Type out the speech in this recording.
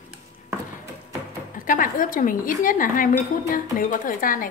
Các bạn ướp cho mình ít nhất là 20 phút nhá. Nếu có thời gian này.